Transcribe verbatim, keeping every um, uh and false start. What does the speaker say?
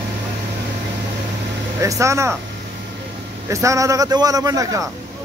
احسانه احسانه دغه ته واله منډه کا.